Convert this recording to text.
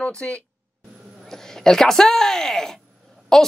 Ilkacse.